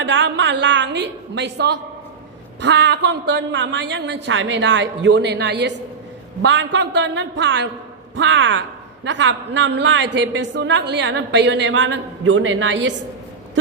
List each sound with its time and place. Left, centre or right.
0.0 s a woman's voice: right